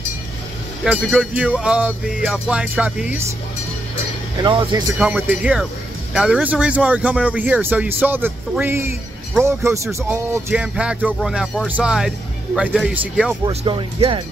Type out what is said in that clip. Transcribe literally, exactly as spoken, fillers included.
There's a good view of the uh, flying trapeze and all the things that come with it here. Now, there is a reason why we're coming over here. So you saw the three roller coasters all jam-packed over on that far side. Right there, you see Gale Force going again.